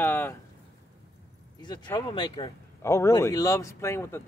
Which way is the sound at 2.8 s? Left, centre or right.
Centre.